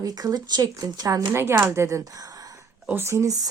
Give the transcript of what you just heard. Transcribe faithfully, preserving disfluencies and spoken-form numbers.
Bir kılıç çektin, kendine gel dedin. O senin.